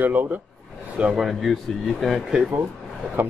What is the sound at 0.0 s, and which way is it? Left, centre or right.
Speech, right.